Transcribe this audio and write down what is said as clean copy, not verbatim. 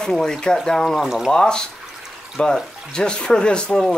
Definitely cut down on the loss, but just for this little